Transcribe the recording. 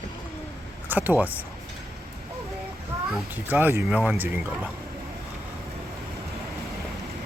카톡 왔어. 여기가 유명한 집인가 봐.